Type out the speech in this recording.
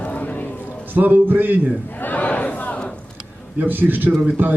Слава Україні! Я всіх щиро вітаю.